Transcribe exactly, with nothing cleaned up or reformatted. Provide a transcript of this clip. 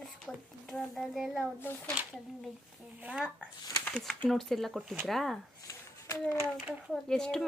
ಕೊಟ್ಟಿದ್ರು. ಅದನ್ನೆಲ್ಲ out of four ತಂದುಬಿಟ್ಟಿಲ್ಲ. Test notes ಎಲ್ಲ ಕೊಟ್ಟಿದ್ರಾ? Out of four. ಎಷ್ಟು?